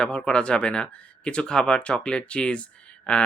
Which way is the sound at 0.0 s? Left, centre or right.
Left.